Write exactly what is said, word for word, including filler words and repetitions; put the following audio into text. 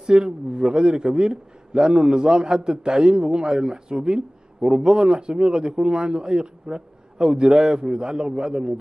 بقدر كبير، لأنه النظام حتى التعيين بيقوم على المحسوبين، وربما المحسوبين قد يكونوا ما عندهم أي خبرة أو دراية فيما يتعلق ببعض الموضوعات.